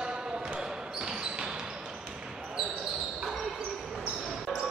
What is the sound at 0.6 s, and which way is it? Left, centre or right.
Basketball bounce, centre.